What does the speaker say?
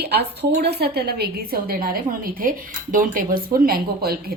आज थोडंसं त्याला वेगळी चव देणार आहे, म्हणून इथे 2 tablespoon mango pulp घेतला.